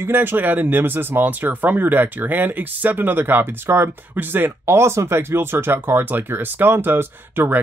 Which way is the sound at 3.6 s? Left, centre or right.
Right.